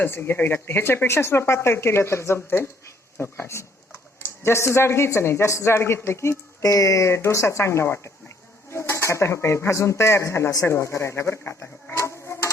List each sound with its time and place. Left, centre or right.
0.0 s speech: left
6.6 s speech: left
11.9 s a sound: left